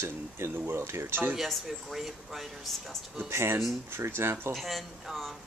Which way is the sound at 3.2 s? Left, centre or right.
Right.